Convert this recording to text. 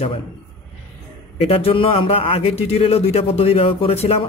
যাবেন। এটার জন্য আমরা আগের টিউটোরিয়ালেও দুইটা পদ্ধতি ব্যবহার করেছিলাম।